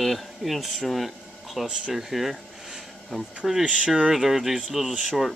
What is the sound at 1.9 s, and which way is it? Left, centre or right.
Speech, centre.